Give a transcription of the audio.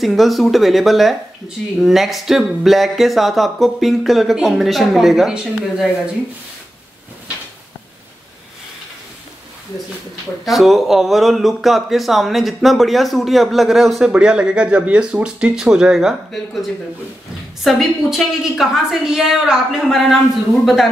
Single suit available है जी। Next black के साथ आपको पिंक कलर का कॉम्बिनेशन मिलेगा, कॉम्बिनेशन मिल जाएगा जी। So overall look का आपके सामने जितना बढ़िया सूट ये अब लग रहा है उससे बढ़िया लगेगा जब ये सूट स्टिच हो जाएगा। बिल्कुल जी बिल्कुल। सभी पूछेंगे कि कहाँ से लिया है और आपने हमारा नाम जरूर बताना।